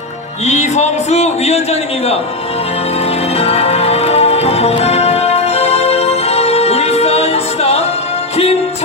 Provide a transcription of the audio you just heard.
이성수 위원장님입니다. 울산시당.